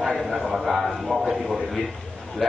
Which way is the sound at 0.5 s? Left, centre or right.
Centre.